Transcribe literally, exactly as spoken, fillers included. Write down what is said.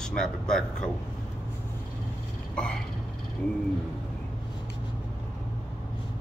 Snap it back a couple. Ah, ooh.